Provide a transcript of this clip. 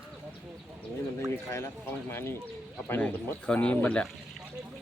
ตรงนี้มันไม่มีใครแล้วเขาไม่มานี่เขาไปนู่นกันหมด เขานี้หมดแล้ว